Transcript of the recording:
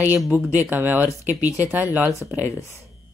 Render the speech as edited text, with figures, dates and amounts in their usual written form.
ये बुक देखा मैं और इसके पीछे था लॉल सरप्राइजेस।